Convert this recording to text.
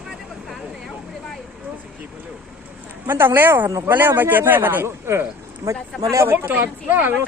มันต้องเร็วหั่นบ่เร็วมาเจ็บให้บัดนี้ เออ บ่เร็ว ผมจอดรอรถ